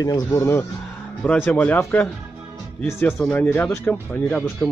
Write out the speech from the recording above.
В сборную братья Малявко. Естественно, они рядышком. Они рядышком.